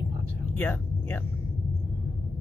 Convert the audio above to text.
Pops out. Yep.